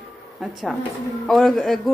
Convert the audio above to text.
अच्छा, और।